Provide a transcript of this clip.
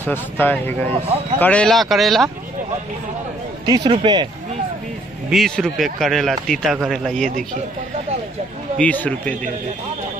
सस्ता है गाइस। करेला करेला 30 रुपये, 20 रुपये करेला, तीता करेला ये देखिए 20 रुपये दे रहे।